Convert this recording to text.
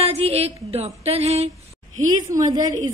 पिताजी एक डॉक्टर हैं। His mother is